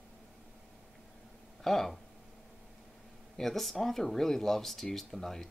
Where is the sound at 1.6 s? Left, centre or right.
Centre.